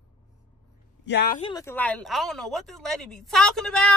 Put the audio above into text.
Y'all, he looking like, I don't know what this lady be talking about.